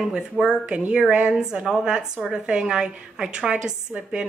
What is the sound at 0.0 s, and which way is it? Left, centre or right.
Speech, centre.